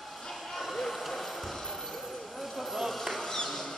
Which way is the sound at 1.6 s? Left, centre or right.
Centre.